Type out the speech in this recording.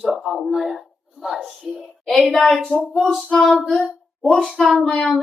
Almaya başlıyor. Evler çok boş kaldı. Boş kalmayan